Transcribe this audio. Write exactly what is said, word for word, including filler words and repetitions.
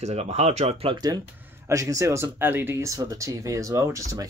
'Cause I got my hard drive plugged in. As you can see, I've got some L E Ds for the T V as well, just to make